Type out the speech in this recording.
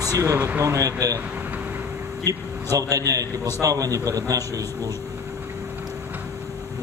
Всі ви виконуєте ті завдання, які поставлені перед нашою службою.